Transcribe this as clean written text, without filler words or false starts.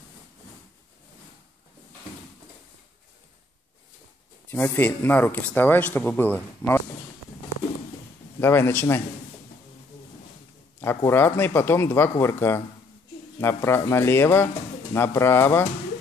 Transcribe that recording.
Тимофей, на руки вставай, чтобы было. Давай, начинай. Аккуратно, и потом два кувырка. Налево, направо.